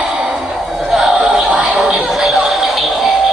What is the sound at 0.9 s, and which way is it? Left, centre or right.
Music, centre.